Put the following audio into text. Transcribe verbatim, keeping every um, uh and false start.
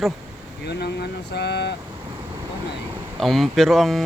Yun ang ano sa ano eh. Ang pero ang.